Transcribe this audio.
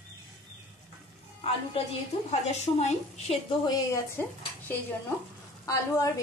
আলুটা যেহেতু ভাজার সময় সেদ্ধ হয়ে গেছে, সেই জন্য আলু আর